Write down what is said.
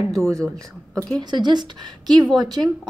Those also. Okay, so just keep watching.